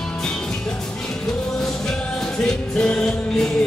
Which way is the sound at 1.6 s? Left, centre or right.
Centre.